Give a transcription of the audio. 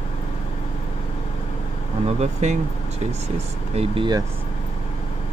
Another thing, Jesus, ABS.